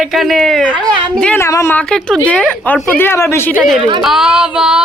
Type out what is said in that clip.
এখানে দে না, আমার মাকে একটু দে, অল্প দিয়ে আবার বেশিটা দেবে। বাবা।